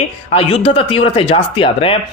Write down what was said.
ಆ ಯುದ್ಧದ ತೀವ್ರತೆ ಜಾಸ್ತಿ ಆದ್ರೆ